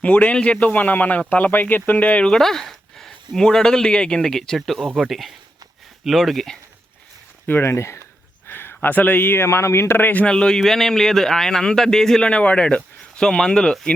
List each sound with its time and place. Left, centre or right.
0.0 s a man's voice: centre
7.4 s speech: left
10.2 s a man's voice: centre